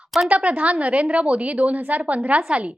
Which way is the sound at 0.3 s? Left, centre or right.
Right.